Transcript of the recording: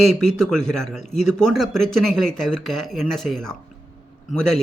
பிய்த்துக் கொள்கிறார்கள். இது போன்ற பிரச்சனைகளை தவிர்க்க என்ன செய்யலாம்? முதலில்.